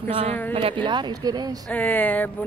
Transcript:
María Pilar, ¿quieres?